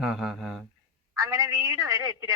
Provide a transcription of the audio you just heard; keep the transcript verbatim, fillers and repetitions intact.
ആ ഹാ ഹാ. അങ്ങനെ വീട് വരെ എത്തി.